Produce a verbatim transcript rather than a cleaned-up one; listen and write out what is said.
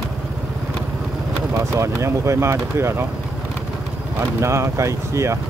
โอ้บ่าวสอนยังบ่เคยมาจะเทื่อเนาะ อันนาไก่เคีย